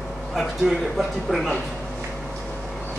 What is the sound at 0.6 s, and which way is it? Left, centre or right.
Speech, centre.